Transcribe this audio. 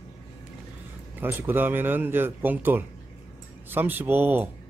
다시 그 다음에는 이제 봉돌 35호.